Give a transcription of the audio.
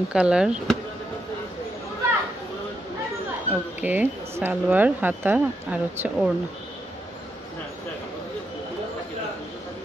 Colour. ওকে, সালোয়ার, হাতা আর হচ্ছে ওড়না।